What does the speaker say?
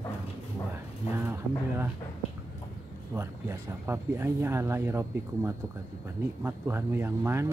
Yang buahnya alhamdulillah luar biasa. Fabi ayyi ala'i rabbikuma tukadziban. Nikmat Tuhanmu yang mana?